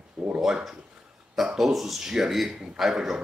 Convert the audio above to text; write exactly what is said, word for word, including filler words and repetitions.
Rancor, ódio. Tá todos os dias ali com raiva de algum.